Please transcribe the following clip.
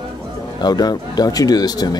Oh, don't you do this to me.